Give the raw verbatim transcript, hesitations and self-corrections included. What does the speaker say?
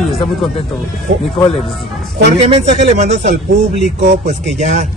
Está muy contento, Nicole. Juan, ¿qué mensaje le mandas al público? Pues que ya.